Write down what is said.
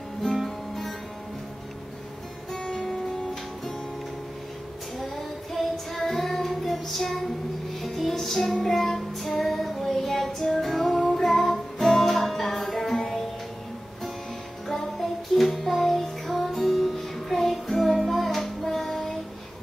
เธอเคยถามกับฉัน ที่ฉันรักเธอว่าอยากจะรู้รักเพราะอะไร กลับไปคิดไปค้นใครครวญมากมาย